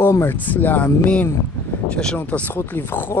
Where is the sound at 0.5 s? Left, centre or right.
Left.